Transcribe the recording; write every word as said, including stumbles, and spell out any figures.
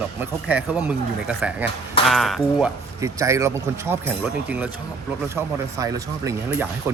หรอกมันเขาแคร์แค่ว่ามึงอยู่ในกระแสไง อ่า กูอ่ะจิตใจเราเป็นคนชอบแข่งรถจริงๆเราชอบรถเราชอบมอเตอร์ไซค์เราชอบอะไรอย่างเงี้ยเราอยากให้คน